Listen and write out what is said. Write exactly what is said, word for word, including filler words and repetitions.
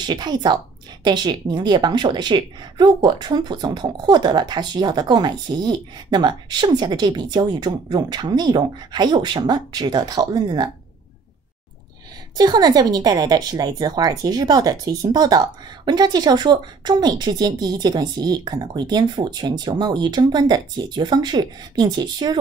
时太早。但是名列榜首的是，如果川普总统获得了他需要的购买协议，那么剩下的这笔交易中冗长内容还有什么值得讨论的呢？最后呢，再为您带来的是来自《华尔街日报》的最新报道。文章介绍说，中美之间第一阶段协议可能会颠覆全球贸易争端的解决方式，并且削弱。